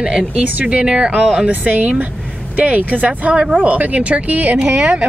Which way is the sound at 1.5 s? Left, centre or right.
Right.